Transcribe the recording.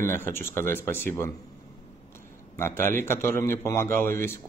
Я хочу сказать спасибо Наталье, которая мне помогала весь